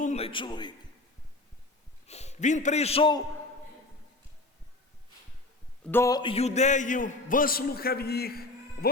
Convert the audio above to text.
Розумний чоловік. Він прийшов до юдеїв, вислухав їх.